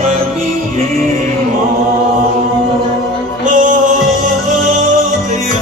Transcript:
煙雨霧。